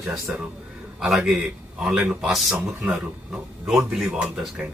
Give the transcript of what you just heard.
చేస్తారు, అలాగే ఆన్లైన్ లో పాసెస్ అమ్ముతున్నారు. No, don't believe all those kind.